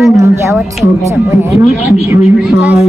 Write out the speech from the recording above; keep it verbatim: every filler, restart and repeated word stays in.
The yellow team to win. Jackson Street side.